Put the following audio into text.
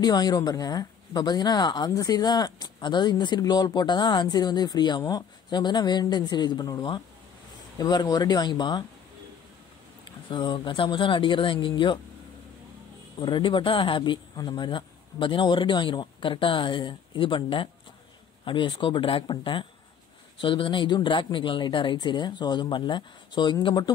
அடி வாங்கிடுவோம் பாருங்க. இப்போ பார்த்தீங்கன்னா அந்த சைடு தான், அதாவது இந்த சைடு க்ளோவால் போட்டால் தான் அந்த சைடு வந்து ஃப்ரீ ஆகும். ஸோ பார்த்தீங்கன்னா வேணுன்ட்டு இந்த சைடு இது பண்ணி விடுவான். இப்போ பாருங்க, ஒரு அடி வாங்கிப்பான். ஸோ கச்சா முச்சான்னு அடிக்கிறதா எங்கெங்கேயோ, ஒரு அடி பட்டால் ஹாப்பி, அந்த மாதிரி தான். பார்த்தீங்கன்னா ஒரு அடி வாங்கிடுவான். கரெக்டாக இது பண்ணிட்டேன், அப்படியே ஸ்கோப்பை ட்ராக் பண்ணிட்டேன். ஸோ அது பார்த்தீங்கன்னா இதுவும் ட்ராக் பண்ணிக்கலாம் லைட்டாக right side. So அதுவும் பண்ணல. ஸோ இங்கே மட்டும்.